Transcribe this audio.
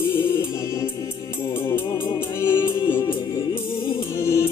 Một ngón tay một.